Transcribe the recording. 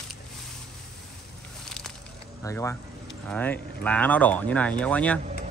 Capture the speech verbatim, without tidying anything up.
Đây các bác. Đấy, lá nó đỏ như này nhé các bác nhé.